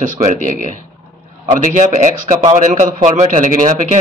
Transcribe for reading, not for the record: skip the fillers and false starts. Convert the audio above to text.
Square दिया गया है। अब देखिए आप x का पावर n का तो फॉर्मेट है, लेकिन यहाँ पे क्या?